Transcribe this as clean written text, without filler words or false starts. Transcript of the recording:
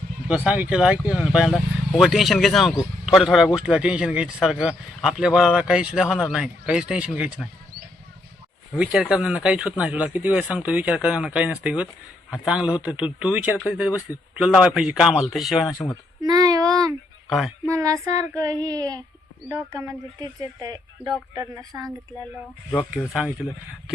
तुला सांगितलेलं ऐकू ना पहिल्यांदा. उगा टेन्शन घ्यायचं नको. थोड्या थोड्या गोष्टीला टेन्शन घ्यायचं सारखं आपल्या बाळाला काही सुद्धा होणार नाही. काहीच टेन्शन घ्यायचं नाही. विचार करण्यानं काहीच होत नाही. तुला किती वेळ सांगतो, विचार करण्यानं काही नसते होत. हा चांगलं होतं. तू तू विचार करीत तरी बसते. तुला लावाय पाहिजे कामाला, त्याच्याशिवाय नाही होत. नाही हो. काय? मला सारखं हे डोक्यामध्ये तीच येत आहे, डॉक्टरनं सांगितलेलं. डॉक्टर सांगितलं.